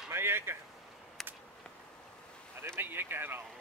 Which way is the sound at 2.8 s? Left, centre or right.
Right.